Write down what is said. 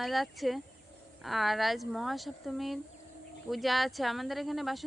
যাচ্ছে। আর আজ মহাসপ্তমীর পূজা আছে আমাদের এখানে।